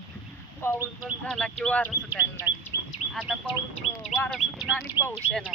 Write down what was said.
पाऊस बंद झाला की वारं सुटायला लागलं. आता पाऊस वारं सुटून आणि पाऊस येणार.